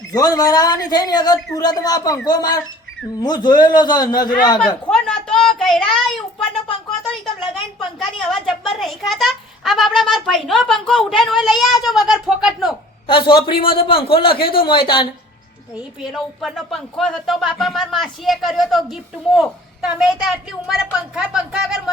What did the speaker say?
John વરાવાની થઈ ને અગર સુરતમાં આ પંખો માર હું જોયેલો છે નજરો આગળ. આ પંખો નતો ગયડા, એ ઉપરનો પંખો હતો ને, ઈ તો લગાઈને પંખાની હવા જબ્બર રહી ખાતા. આ બાપડા માર ભાઈનો પંખો ઉઠાઈને ઓય લઈ આવજો વગર ફોકટનો. આ સોપડીમાં તો પંખો લખ્યો તો મોયતાન. એ પેલો ઉપરનો પંખો હતો બાપા, માર માસીએ કર્યો તો ગિફ્ટ મો. તમે તો આટલી ઉંમરે પંખા પંખા આગળ.